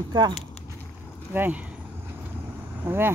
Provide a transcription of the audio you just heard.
Carro. Vem. Tá vendo?